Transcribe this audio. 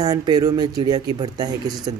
पैरों में चिड़िया की भरता है कैसे।